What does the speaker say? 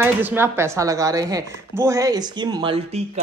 है जिसमें आप पैसा लगा रहे हैं, वो है इसकी मल्टी।